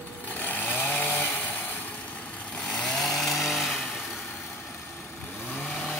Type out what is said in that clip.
(no speech)